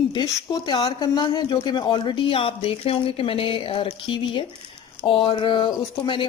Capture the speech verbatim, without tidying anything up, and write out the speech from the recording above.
Dish को तैयार करना है, जो कि मैं ऑलरेडी आप देख रहे होंगे कि मैंने रखी हुई है और उसको मैंने।